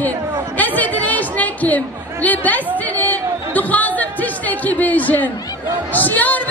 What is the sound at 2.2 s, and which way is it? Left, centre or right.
Chatter, left.